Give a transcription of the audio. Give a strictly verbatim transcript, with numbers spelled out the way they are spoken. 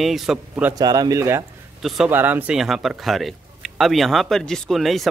सब पूरा चारा मिल गया तो सब आराम से यहाँ पर खा रहे। अब यहाँ पर जिसको नहीं।